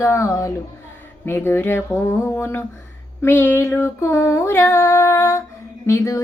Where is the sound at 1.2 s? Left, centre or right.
Left.